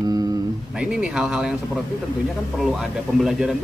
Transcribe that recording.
Nah ini nih hal-hal yang seperti itu tentunya kan perlu ada pembelajaran.